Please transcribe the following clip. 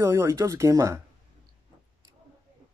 Yo, yo, it just came.